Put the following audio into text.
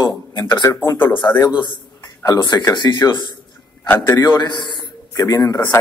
En tercer punto, los adeudos a los ejercicios anteriores que vienen rezagados.